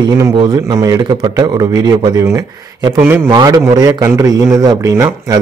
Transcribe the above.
ஈனும்போது நம்ம எடுக்கப்பட்ட ஒரு வீடியோ பதிவுங்க. எப்பவுமே மாடு முறையாக கன்று ஈனுது அப்படின்னா அது